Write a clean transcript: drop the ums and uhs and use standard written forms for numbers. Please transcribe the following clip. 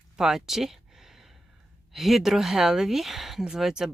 Патчі гідрогелеві, називаються.